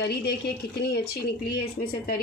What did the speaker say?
तरी देखिए कितनी अच्छी निकली है इसमें से तरी।